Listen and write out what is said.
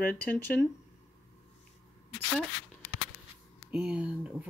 Red tension set. And over